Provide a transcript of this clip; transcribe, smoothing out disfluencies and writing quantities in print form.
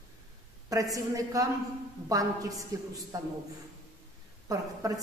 Працівникам банківських установ.